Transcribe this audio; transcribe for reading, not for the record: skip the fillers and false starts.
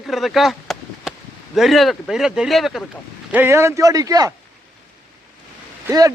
ಅದಕ್ಕೆ ಧೈರ್ಯ ಬೇಕು, ಧೈರ್ಯ ಧೈರ್ಯ ಬೇಕು ಅದಕ್ಕೆ. ಏ, ಏನಂತೀವ ಡಿಕೆ? ಏ.